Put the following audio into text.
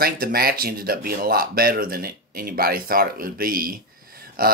I think the match ended up being a lot better than anybody thought it would be.